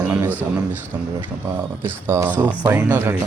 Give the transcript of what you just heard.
అన్నం పిసుకుతుండు, పిసుకుతా. సో ఫైనల్గా.